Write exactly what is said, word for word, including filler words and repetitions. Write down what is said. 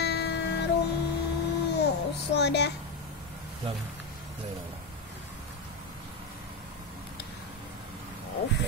Mu'sadah. Ulang. Ulang.